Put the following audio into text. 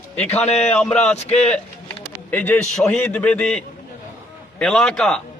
এখানে আমরা আজকে এই যে শহীদ বেদি এলাকা।